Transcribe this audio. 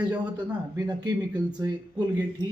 ह्याच्या होतं ना, बिना केमिकलचं कोलगेट ही.